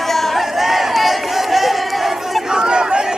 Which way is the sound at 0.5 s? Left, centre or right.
Centre.